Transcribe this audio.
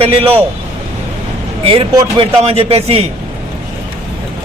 పెళ్లిలో ఎయిర్పోర్ట్ పెడతామని చెప్పేసి.